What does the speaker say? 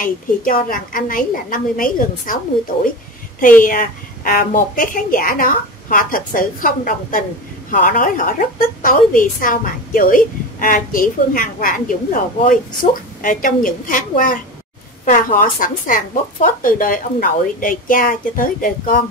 Thì cho rằng anh ấy là 50 mấy gần 60 tuổi. Thì một cái khán giả đó họ thật sự không đồng tình, họ nói họ rất tức tối vì sao mà chửi chị Phương Hằng và anh Dũng Lò Vôi suốt trong những tháng qua, và họ sẵn sàng bóc phốt từ đời ông nội, đời cha cho tới đời con.